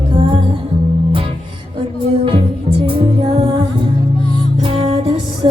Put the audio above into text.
선율이 들려와 바닷속.